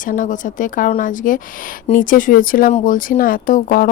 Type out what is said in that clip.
বিছানা গোছাতে, কারণ আজকে নিচে শুয়েছিলাম, বলছি না এত গরম।